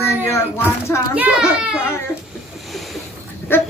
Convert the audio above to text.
In your wonton fryer.